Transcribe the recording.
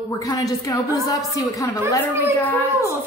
We're kind of just gonna open this up, see what kind of a letter we got. Cool.